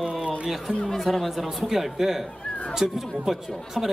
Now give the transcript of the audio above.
한 사람 한 사람 소개할 때 제 표정 못 봤죠? 카메라.